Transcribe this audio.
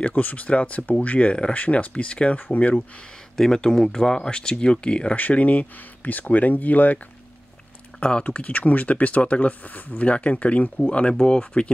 Jako substrát se použije rašelina s pískem v poměru, dejme tomu 2 až 3 dílky rašeliny, písku jeden dílek. A tu kytičku můžete pěstovat takhle v nějakém kelímku anebo v květináči.